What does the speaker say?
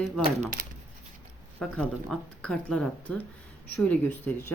Var mı? Bakalım. Attı, kartlar attı. Şöyle göstereceğim.